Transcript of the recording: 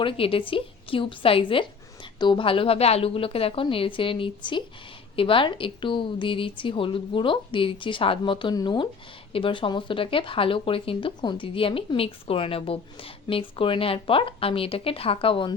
করে কেটেছি কিউব সাইজের। তো ভালোভাবে আলুগুলোকে দেখো নেড়ে চেড়ে নিচ্ছি। এবার একটু দিয়ে দিচ্ছি হলুদ গুঁড়ো, দিয়ে দিচ্ছি স্বাদ মতো নুন। এবার সমস্তটাকে ভালো করে কিন্তু খুন্তি দিয়ে আমি মিক্স করে নেব। মিক্স করে নেওয়ার পর আমি এটাকে ঢাকা বন্ধ।